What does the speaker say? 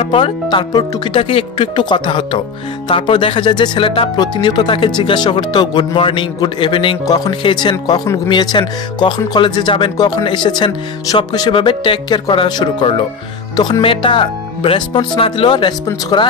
তারপর টুকিটাকি একটু একটু কথা হতো। তারপর দেখা যায় যে ছেলেটা প্রতিনিয়ত তাকে জিজ্ঞাসা করতো good morning, good evening, কখন খেয়েছেন, কখন ঘুমিয়েছেন, কখন কলেজে যাবেন, কখন এসেছেন, সব কিছু এভাবে টেক কেয়ার করা শুরু করলো। তখন মেয়েটা রেসপন্স না দিলেও রেসপন্স করা।